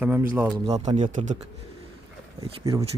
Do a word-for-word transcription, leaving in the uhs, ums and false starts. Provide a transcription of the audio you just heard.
Beslememiz lazım. Zaten yatırdık. İki, bir buçuk.